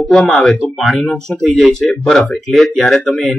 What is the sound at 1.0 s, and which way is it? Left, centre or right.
Speech, centre.